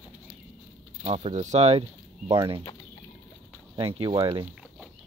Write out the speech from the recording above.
Off to the side, Barney. Thank you, Wiley.